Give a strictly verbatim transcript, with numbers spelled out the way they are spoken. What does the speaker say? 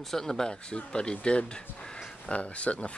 Sit in the back seat, but he did uh, sit in the